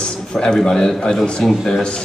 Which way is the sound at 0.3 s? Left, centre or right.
Centre.